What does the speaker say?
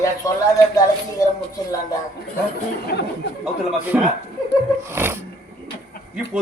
சொல்லாத இருந்தாலும் சீக்கிரம் முடிச்சிடலாம்டா. அவுத்துல மாசீனா. இப்போ.